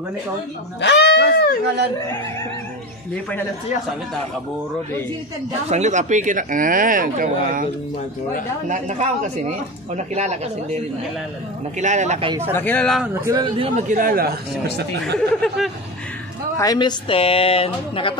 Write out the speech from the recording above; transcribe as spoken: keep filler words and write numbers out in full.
Ngalan. Lipay na lang siya. Sanglit ah, kaburo di. Sanglit api kina. Ah, ikaw ha. Na nakaon kasi ni o nakilala kasi hindi rin. Nakilala. Nakilala la kay sa. Nakilala, nakilala, di na makilala. Hi, Miss Ten. Nakata